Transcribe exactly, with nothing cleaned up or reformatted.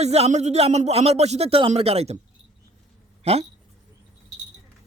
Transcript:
যে আমার যদি আমার আমার বয়সে থাকতো তাহলে আমরা গাড়াইতাম। হ্যাঁ।